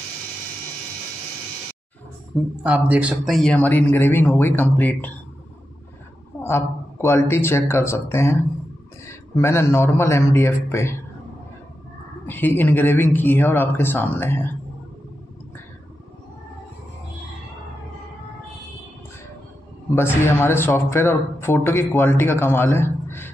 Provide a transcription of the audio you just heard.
आप देख सकते हैं ये हमारी इनग्रेविंग हो गई कंप्लीट। आप क्वालिटी चेक कर सकते हैं। मैंने नॉर्मल MDF पे ही इनग्रेविंग की है और आपके सामने है। बस ये हमारे सॉफ्टवेयर और फ़ोटो की क्वालिटी का कमाल है।